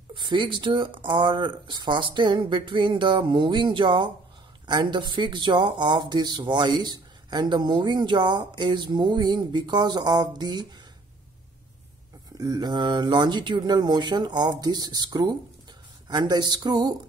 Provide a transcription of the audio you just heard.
Fixed or fastened between the moving jaw and the fixed jaw of this vise, and the moving jaw is moving because of the longitudinal motion of this screw, and the screw